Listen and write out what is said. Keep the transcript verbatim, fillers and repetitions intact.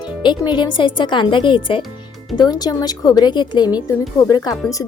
एक मीडियम साईजचा कांदा घ्यायचा आहे. दोन चम्मच खोबरं घेतले मी, तुम्ही खोबरं कापून सुद्धा.